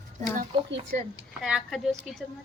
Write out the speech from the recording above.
नको किचन काय, अख्खा दिवस किचन.